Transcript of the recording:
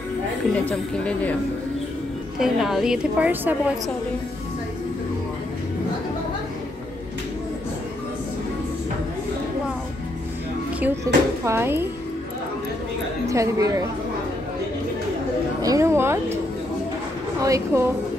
کنے چمکیلے جیہے آ۔ تے نال ہی ایتھے پرس آ بہت سارے۔ Wow, cute little pie teddy bear. And you know what? Oh, ویکھو۔